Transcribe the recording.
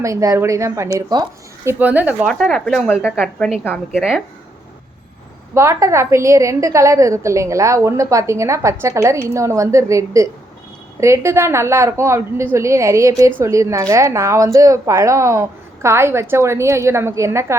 நம்ம இந்த அறுவடை தான் பண்ணியிருக்கோம். இப்போ வந்து அந்த வாட்டர் ஆப்பிளை உங்கள்கிட்ட கட் பண்ணி காமிக்கிறேன். வாட்டர் ஆப்பிள்லேயே ரெண்டு கலர் இருக்குது இல்லைங்களா? ஒன்று பார்த்தீங்கன்னா பச்சை கலர், இன்னொன்று வந்து ரெட்டு. ரெட்டு தான் நல்லாயிருக்கும் அப்படின்னு சொல்லி நிறைய பேர் சொல்லியிருந்தாங்க. நான் வந்து பழம் காய் வச்ச உடனே ஐயோ நமக்கு என்ன காய்.